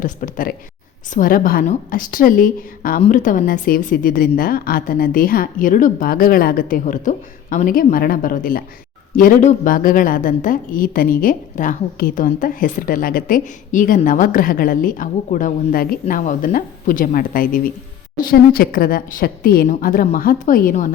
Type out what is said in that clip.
ಕತ್ತರಿಸ್ಬಿಡ್ತಾರೆ. ಸ್ವರಭಾನು ಅಷ್ಟರಲ್ಲಿ ಅಮೃತವನ್ನು ಸೇವಿಸಿದ್ರಿಂದ ಆತನ ದೇಹ ಎರಡು ಭಾಗಗಳಾಗತ್ತೆ ಹೊರತು ಅವನಿಗೆ ಮರಣ ಬರೋದಿಲ್ಲ. ಎರಡು ಭಾಗಗಳಾದಂಥ ಈತನಿಗೆ ರಾಹು ಕೇತು ಅಂತ ಹೆಸರಿಡಲಾಗತ್ತೆ. ಈಗ ನವಗ್ರಹಗಳಲ್ಲಿ ಅವು ಕೂಡ ಒಂದಾಗಿ ನಾವು ಅದನ್ನು ಪೂಜೆ ಮಾಡ್ತಾ ಇದ್ದೀವಿ. ಸುದರ್ಶನ ಚಕ್ರದ ಶಕ್ತಿ ಏನು, ಅದರ ಮಹತ್ವ ಏನು ಅನ್ನೋ.